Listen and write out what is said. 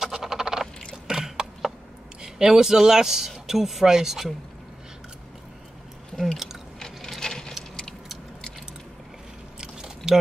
It was the last two fries too.